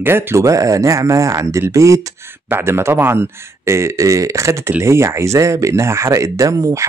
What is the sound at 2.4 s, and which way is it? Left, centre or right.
Speech, right.